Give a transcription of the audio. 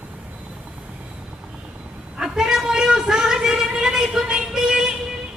അത്തരമൊരു സാഹചര്യം നിലനിൽക്കുന്ന ഇന്ത്യയിൽ.